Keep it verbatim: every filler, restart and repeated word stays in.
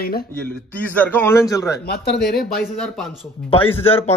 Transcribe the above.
ये लो, तीस हजार का ऑनलाइन चल रहा है, मात्र दे रहे हैं बाईस हजार पाँच सौ। बाईस हजार।